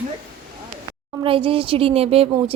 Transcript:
আমরা এই যে সিঁড়ি নেবে পৌঁছে।